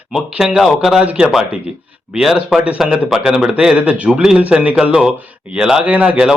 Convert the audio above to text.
ముఖ్యంగా ఒక రాజకీయ పార్టీకి, బీఆర్ఎస్ పార్టీ సంగతి పక్కన పెడితే ఏదైతే జూబ్లీ హిల్స్ ఎన్నికల్లో ఎలాగైనా.